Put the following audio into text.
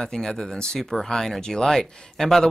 Nothing other than super high energy light. And by the